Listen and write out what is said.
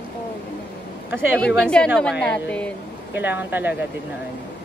To, ganyan. Kasi every once in a Naiintindihan naman while, natin. Kailangan talaga din na ano.